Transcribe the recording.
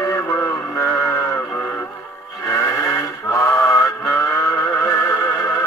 Will never change partner.